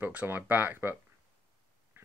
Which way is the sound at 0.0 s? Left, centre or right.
Right.